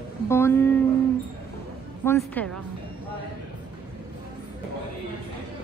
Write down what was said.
몬스테라.